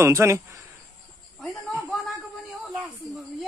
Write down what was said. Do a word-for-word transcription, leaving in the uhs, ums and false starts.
हुन्छ नि। होइन, नगनाएको पनि हो लास।